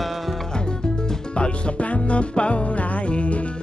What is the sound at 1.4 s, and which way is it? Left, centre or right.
Music, left.